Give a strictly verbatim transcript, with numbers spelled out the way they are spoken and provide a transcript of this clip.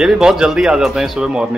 ये भी बहुत जल्दी आ जाते हैं सुबह मॉर्निंग।